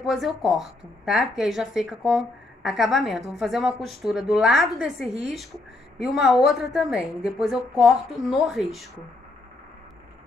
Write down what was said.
Depois eu corto, tá? Porque aí já fica com acabamento. Vou fazer uma costura do lado desse risco e uma outra também. Depois eu corto no risco.